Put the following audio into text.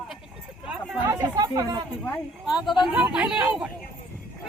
अगं बाई, झोपायला अवघड.